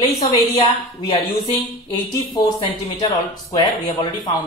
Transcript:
Place of area, we are using 84 centimeter square. We have already found.